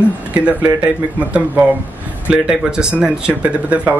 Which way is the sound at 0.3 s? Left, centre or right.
Centre.